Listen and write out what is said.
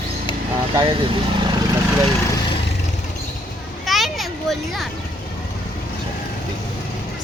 काय काय केली? मस्ती काय केली? काय नाही बोललो आम्ही.